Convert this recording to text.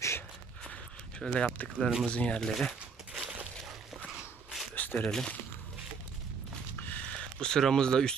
Şöyle yaptıklarımızın yerleri gösterelim. Bu sıramızda üst.